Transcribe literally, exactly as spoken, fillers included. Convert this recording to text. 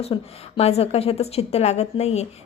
माझं कशातच चित्त लागत नाही आहे.